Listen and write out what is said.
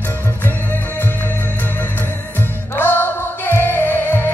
들어보게.